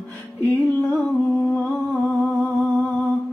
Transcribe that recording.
Illallah.